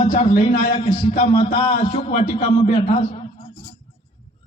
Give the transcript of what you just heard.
સમાચાર લઈને આવ્યા કે સીતા માતા અશોક વાટિકામાં બેઠા છે.